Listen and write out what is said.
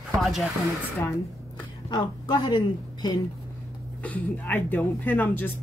project when it's done. Oh, go ahead and pin. I don't pin, I'm just